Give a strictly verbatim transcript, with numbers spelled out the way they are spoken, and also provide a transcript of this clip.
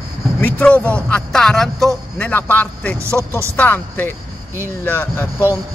Mi trovo a Taranto, nella parte sottostante il eh, ponte.